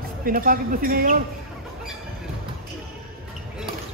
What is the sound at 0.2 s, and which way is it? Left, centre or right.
A man's voice, right.